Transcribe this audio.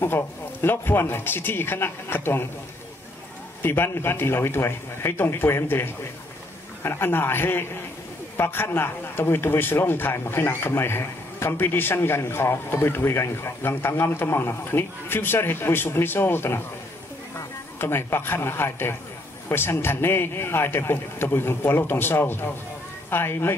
Khou, lou khwan chithi khatna katuang piban khou tiilou e tu e. Hei tuang poem tei. Ana hei pakhatna tabui tabui swlou thay mak khe na kamei hei competition ganv khou, tabui tabui ganv khou gang tang ngam tu makna khatni future hei tabui sw puni cho twna kamei pakhatna ai tei question than e, ai tei kum tabui khang pualou tuang cho. Ai mei.